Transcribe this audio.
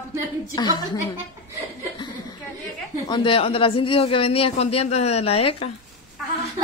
Donde la Cindy dijo que venía escondiéndose de la ECA.